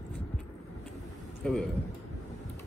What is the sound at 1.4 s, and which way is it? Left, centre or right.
Speech, centre.